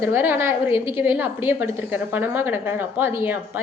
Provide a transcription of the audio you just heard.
வந்துருவார். ஆனால் அவர் எந்திக்கவே இல்லை, அப்படியே படுத்திருக்காரு, பணமாக கிடக்குறாரு. அப்போ அது என் அப்பா.